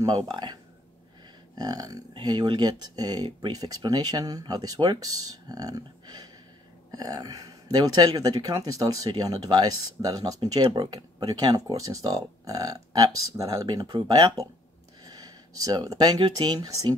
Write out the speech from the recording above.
Mobii. And here you will get a brief explanation how this works, and they will tell you that you can't install Cydia on a device that has not been jailbroken, but you can of course install apps that have been approved by Apple. So the Pangu team